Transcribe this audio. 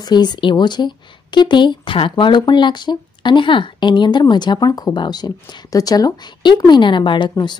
Phase એવો છે કે તે થાકવાળો પણ લાગશે અને હા, એની અંદર મજા પણ ખૂબ આવશે. તો ચલો, 1 મહિનાના બાળકનું.